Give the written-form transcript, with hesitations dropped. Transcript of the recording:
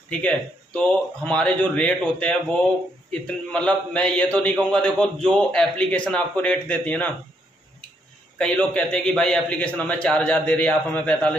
ठीक है। तो हमारे जो रेट होते हैं वो इतने, मतलब मैं ये तो नहीं कहूँगा, देखो जो एप्लीकेशन आपको रेट देती है ना, कई लोग कहते हैं कि भाई एप्लीकेशन हमें 4000 दे रही है, आप हमें 45।